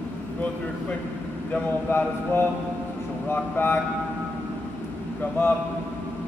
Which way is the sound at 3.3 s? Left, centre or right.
Left.